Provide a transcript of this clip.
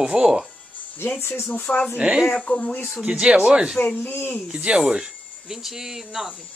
Vovô? Gente, vocês não fazem ideia como isso me Que dia é deixa hoje? feliz. Que dia é hoje? 29.